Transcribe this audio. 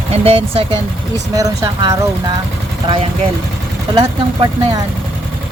And then second is meron siyang arrow na triangle. So lahat ng part na yan,